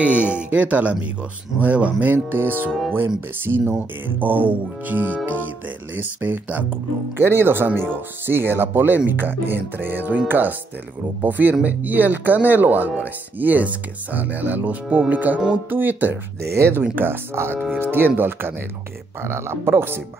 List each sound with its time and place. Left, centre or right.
0.0 s speech: centre
2.1 s speech: right
16.5 s speech: right